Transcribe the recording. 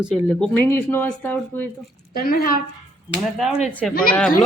છે એટલે કોકને ઇંગ્લિશ નો વાંચતા આવડતું હોય તો. તને નથી આવડતું? મને તો આવડે જ છે, પણ આ.